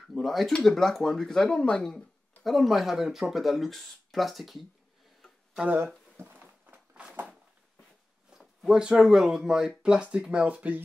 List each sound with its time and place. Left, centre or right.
0.0 s speech: centre
2.4 s speech: centre
6.1 s a sound: right
8.3 s speech: centre